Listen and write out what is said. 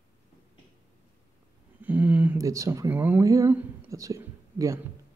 Did something wrong here? Let's see again.